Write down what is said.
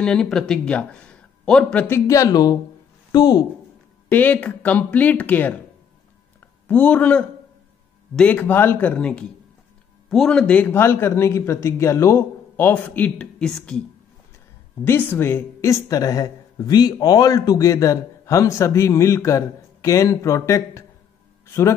यानी प्रतिज्ञा, और प्रतिज्ञा लो, to take complete care, पूर्ण देखभाल करने की, पूर्ण देखभाल करने की प्रतिज्ञा लो, ऑफ it, इसकी। This way, इस तरह, we all together, हम सभी मिलकर, can protect, सुरक्षित।